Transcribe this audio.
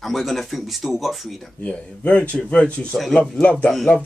And we're going to think we still got freedom. Yeah, very true, very true. So love that, love.